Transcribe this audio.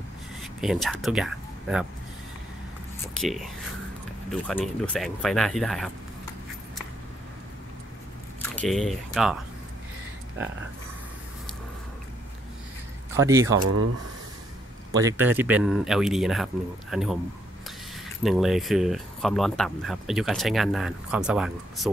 เห็นชัดทุกอย่างนะครับ โอเค ดูคราวนี้ดูแสงไฟหน้าที่ได้ครับ โอเคก็ ข้อดีของ โปรเจคเตอร์ที่เป็น LED นะครับหนึ่งอันนี้ผม หนึ่งเลยคือความร้อนต่ำนะครับ อายุการใช้งานนานความสว่างสูง